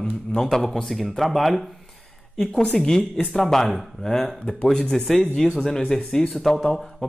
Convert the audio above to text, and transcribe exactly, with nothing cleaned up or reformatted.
Não estava conseguindo trabalho e consegui esse trabalho, né? Depois de dezesseis dias fazendo exercício e tal, tal, uma